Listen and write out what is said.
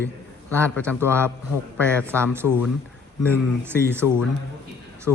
รหัสประจำตัวครับ 6830140